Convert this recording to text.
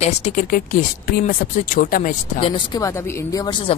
Test cricket की history में सबसे छोटा मैच था। Then उसके बाद अभी इंडिया वर्सेस।